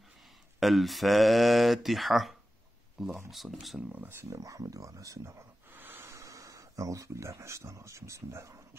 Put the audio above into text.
El Fatiha. Allahümme salli ve sellem ala seyyidina Muhammed ve ala seyyidina Muhammed. Euzu billahi mineşşeytanirracim. Bismillahirrahmanirrahim.